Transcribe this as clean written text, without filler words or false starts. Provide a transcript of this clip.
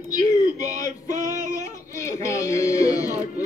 You, my father! Come here.